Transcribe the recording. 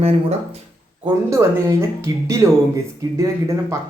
കൂടെ കൊണ്ടുവന്നു കഴിഞ്ഞാൽ കിഡിലോവും ഗൈസ്. കിഡിനെ.